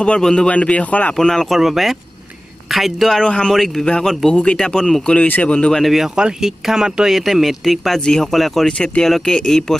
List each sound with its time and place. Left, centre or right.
0.0 s a man's voice: centre
1.1 s speech: centre
1.5 s speech: centre
3.1 s speech: centre
3.5 s speech: centre
5.2 s a man's voice: left
5.9 s speech: centre
8.6 s a man's voice: centre